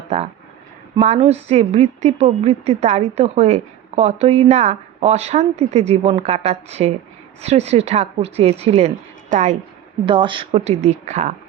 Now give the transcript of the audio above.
মানুষ যে বৃত্তি প্রবৃত্তি তাড়িত হয়ে কতই না অশান্তিতে জীবন কাটাচ্ছে। শ্রী শ্রী ঠাকুর চেয়েছিলেন তাই 10 কোটি দীক্ষা।